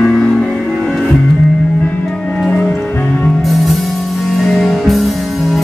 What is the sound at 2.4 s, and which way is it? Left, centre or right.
Music, centre.